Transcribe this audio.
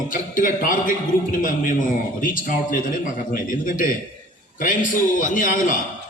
కరెక్ట్గా టార్గెట్ గ్రూప్ని మేము రీచ్ కావట్లేదు అనేది మాకు అర్థమైంది. ఎందుకంటే క్రైమ్స్ అన్నీ ఆగలా.